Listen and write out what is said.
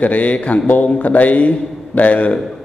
កូរ៉េខាងត្បូងក្តីដែល។